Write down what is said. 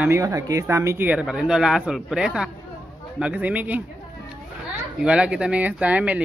Amigos, aquí está Miki repartiendo la sorpresa. ¿No que sí, Miki? Igual aquí también está Emily.